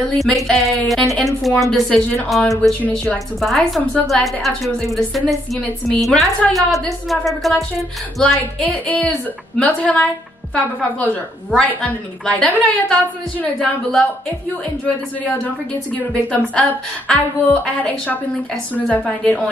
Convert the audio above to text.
Make an informed decision on which units you like to buy. So I'm so glad that Outre was able to send this unit to me. When I tell y'all this is my favorite collection, like it is melted hairline, 5x5 closure right underneath. Like, let me know your thoughts on this unit down below. If you enjoyed this video, don't forget to give it a big thumbs up. I will add a shopping link as soon as I find it on.